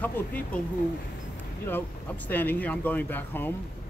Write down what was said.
Couple of people who, you know, I'm standing here, I'm going back home.